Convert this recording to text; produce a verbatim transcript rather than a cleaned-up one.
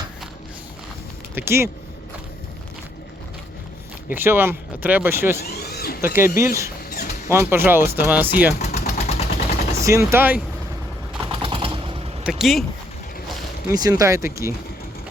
Такі. Якщо вам треба щось таке більш, вон, пожалуйста, у нас є Сінтай такий і Сінтай такий.